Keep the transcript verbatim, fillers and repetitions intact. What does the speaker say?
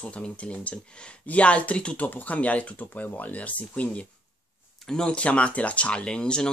Assolutamente leggere. Gli altri tutto può cambiare, tutto può evolversi, quindi non chiamatela challenge, non.